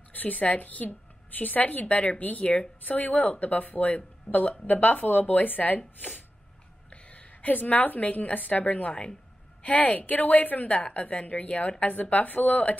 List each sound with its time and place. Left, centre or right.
0.1 s speech: left
6.9 s a woman's voice: left